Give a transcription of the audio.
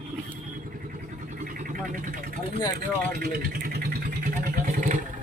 અહીંયા દેવા લઈ.